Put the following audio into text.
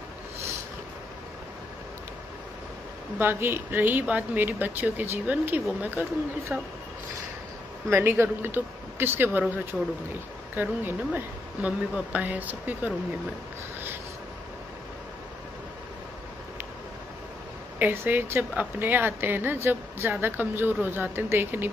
बाकी रही बात मेरी बच्चियों के जीवन की, वो मैं करूँगी सब। मैं नहीं करूँगी तो किसके भरोसे छोड़ूंगी? करूँगी ना मैं, मम्मी पापा है, सबकी करूँगी मैं। ऐसे जब अपने आते हैं ना, जब ज़्यादा कमज़ोर हो जाते हैं, देख नहीं।